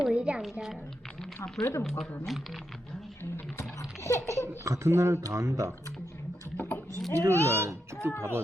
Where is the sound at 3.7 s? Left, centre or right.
Left.